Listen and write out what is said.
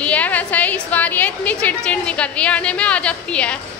है वैसा ही इस बार ये इतनी चिड़चिड़ नहीं कर रही है, आने में आ जाती है।